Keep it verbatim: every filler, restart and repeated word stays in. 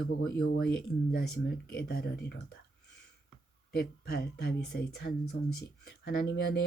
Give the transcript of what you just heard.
보고 여호와의 인자심을 깨달으리로다. 백팔. 다윗의 찬송시. 하나님이여, 내